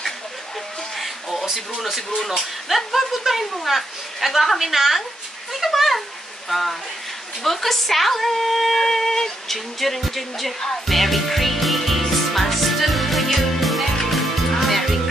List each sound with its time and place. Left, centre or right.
0.9 s a sound: centre
2.1 s speech: centre
8.8 s speech: centre
10.9 s music: centre